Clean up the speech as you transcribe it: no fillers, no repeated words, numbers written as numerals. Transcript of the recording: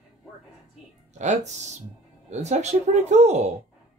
That's actually pretty cool.